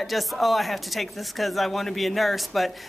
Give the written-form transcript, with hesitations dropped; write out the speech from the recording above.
Just, oh, I have to take this because I want to be a nurse, but